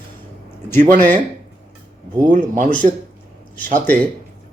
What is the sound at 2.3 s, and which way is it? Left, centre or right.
Speech, right.